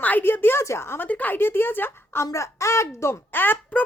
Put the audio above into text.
Idea দেওয়া যা, আমাদেরকে আইডিয়া দেওয়া যা, আমরা একদম।